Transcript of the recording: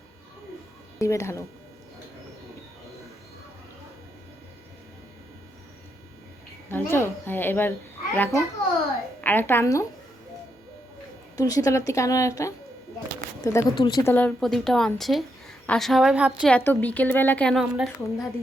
দিবে ঢালো, ঢালছো? হ্যাঁ, এবার রাখো। আর একটা আনো, তুলসী তলার থেকে আনো একটা। তো দেখো তুলসী তলার প্রদীপটাও আনছে। আর সবাই ভাবছে এত বিকেলবেলা কেন আমরা সন্ধ্যা দিই।